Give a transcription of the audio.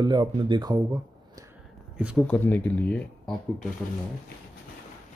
है, आपने देखा होगा। इसको करने के लिए आपको क्या करना है,